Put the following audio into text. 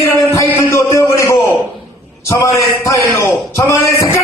라는 타이틀도 떼어버리고 저만의 스타일로 저만의 색깔.